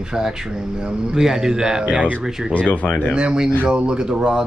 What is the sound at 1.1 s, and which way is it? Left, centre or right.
Speech, centre.